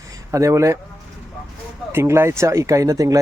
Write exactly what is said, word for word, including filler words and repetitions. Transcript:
അതേപോലെ തിങ്കളാഴ്ച, ഈ കഴിഞ്ഞ തിങ്കളാഴ്ച.